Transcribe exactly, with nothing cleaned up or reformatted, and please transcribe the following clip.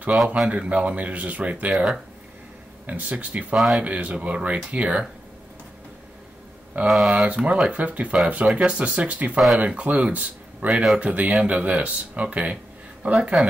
twelve hundred millimeters is right there, and sixty-five is about right here. Uh, it's more like fifty-five, so I guess the sixty-five includes right out to the end of this. Okay, well that kind